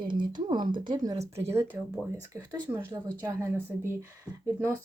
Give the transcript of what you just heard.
Тому вам потрібно розподілити обов'язки. Хтось, можливо, тягне на собі відносини.